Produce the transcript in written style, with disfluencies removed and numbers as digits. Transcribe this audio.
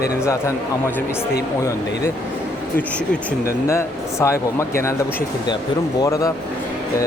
Benim zaten amacım, isteğim o yöndeydi. Üçünden de sahip olmak. Genelde bu şekilde yapıyorum. Bu arada.